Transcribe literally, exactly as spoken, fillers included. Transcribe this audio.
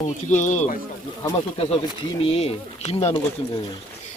어, 지금 가마솥에서 그 김이 김 나는 것 좀. 예.